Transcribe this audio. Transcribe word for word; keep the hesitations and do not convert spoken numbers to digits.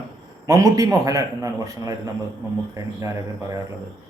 മമ്മൂട്ടി മോഹൻലാൽ എന്നാണ് വർഷങ്ങളായിട്ട് നമ്മൾ മമ്മൂക്കാനും ലാലേട്ടനും പറയാറുള്ളത്.